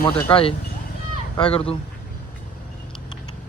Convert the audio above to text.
मग ते काय आहे? काय करतो?